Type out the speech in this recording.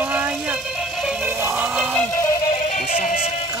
Buaya. Wow, besar sekali.